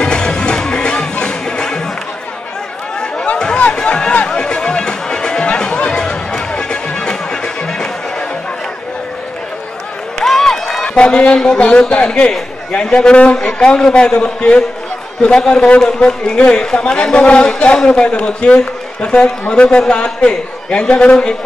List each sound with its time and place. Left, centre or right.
0.0 s music: centre
3.5 s music: left
10.2 s a sound: centre
11.0 s a man's voice: left